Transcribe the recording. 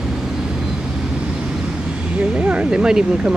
Here they are. They might even come